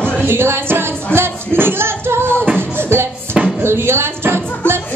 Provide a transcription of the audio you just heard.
Legalize drugs. Let's legalize drugs. Let's legalize drugs. Let's.